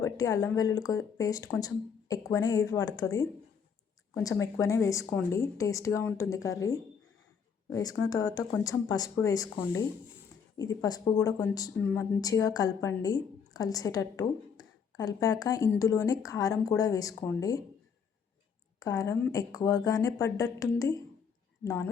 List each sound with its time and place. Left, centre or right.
0.0 s speech: centre
18.8 s speech: centre